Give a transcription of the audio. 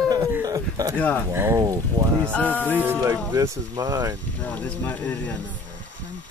Yeah. Wow. He celebrated. He's like, this is mine. Yeah, this is my area now.